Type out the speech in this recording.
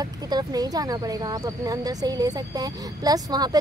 की तरफ नहीं जाना पड़ेगा, आप अपने अंदर से ही ले सकते हैं। प्लस वहाँ पे।